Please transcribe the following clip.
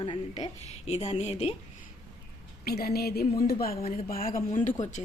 అంటే ఇది అనేది ముందు భాగం అనేది బాగా ముందుకు వచ్చేసి.